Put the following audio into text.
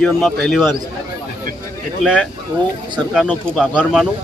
જીવનમાં પહેલી વાર છે, એટલે હું સરકારનો ખૂબ આભાર માનું.